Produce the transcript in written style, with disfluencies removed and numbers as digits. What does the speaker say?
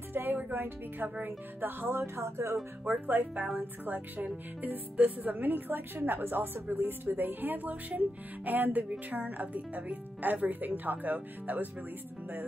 Today we're going to be covering the Holo Taco Work-Life Balance Collection. This is a mini collection that was also released with a hand lotion and the return of the Everything Taco that was released in the